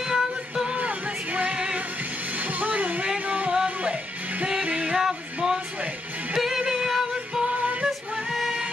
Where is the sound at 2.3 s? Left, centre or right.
Right.